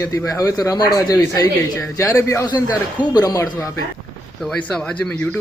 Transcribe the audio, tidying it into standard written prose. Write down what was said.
હતી ભાઈ, હવે તો રમાડવા જેવી થઈ ગઈ છે. જ્યારે બી આવશે ને ત્યારે ખૂબ રમાડશું આપે. તો ભાઈ સાહેબ, આજે મેં યુટ્યુબ.